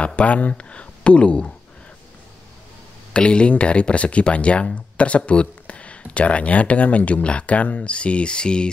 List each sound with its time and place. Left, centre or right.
0.0 s speech: left
3.1 s speech: left